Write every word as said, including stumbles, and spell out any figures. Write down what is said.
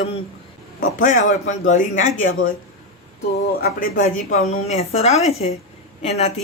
બફાયા હોય પણ ગળી ના ગયા હોય તો આપણે ભાજી પાવનું મેસર આવે છે એનાથી.